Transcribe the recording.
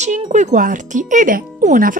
5 quarti ed è una